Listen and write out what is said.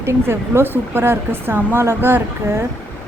Lightings எவ்வளோ சூப்பராக இருக்குது, செம அழகாக இருக்குது.